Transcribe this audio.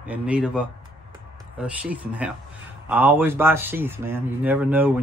In need of a sheath now. I always buy sheath, man. You never know when